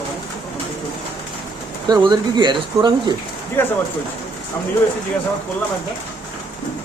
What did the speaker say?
তদন্ত চলছে। স্যার, ওদেরকে কি অ্যারেস্ট করা হয়েছে? জিজ্ঞাসাবাদ চলছে। আমি নিজেও এসে জিজ্ঞাসাবাদ করলাম একবার।